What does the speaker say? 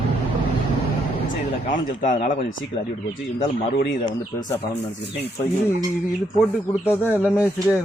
இதில் கவனம் செலுத்தாதனால கொஞ்சம் சீக்கிரம் அடிவிட்டு போச்சு. இருந்தாலும் மறுபடியும் இதை வந்து பெருசாக பண்ணணும்னு நினச்சிருக்கேன். இப்போதைக்கு இது இது இது இது போட்டு கொடுத்தா தான் எல்லாமே சரியாக.